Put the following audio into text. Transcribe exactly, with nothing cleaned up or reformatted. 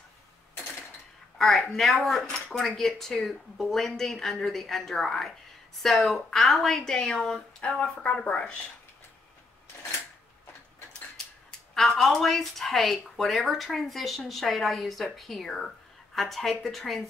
All right, now we're gonna get to blending under the under eye. So I lay down, oh, I forgot a brush. I always take whatever transition shade I used up here, I take the transition